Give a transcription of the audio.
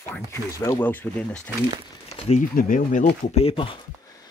Thank you as well whilst we're doing this tonight to the Evening Mail, my local paper.